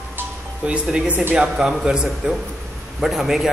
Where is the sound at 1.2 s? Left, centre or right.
Right.